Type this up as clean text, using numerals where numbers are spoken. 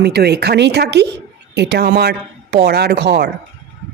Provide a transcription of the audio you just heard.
আমি তো এখানেই থাকি, এটা আমার পড়ার ঘর।